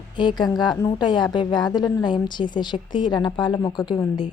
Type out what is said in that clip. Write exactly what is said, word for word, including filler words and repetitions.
ఏకంగా నూట యాభై వ్యాధులను నయం చేసే శక్తి రణపాల మొక్కకి ఉంది.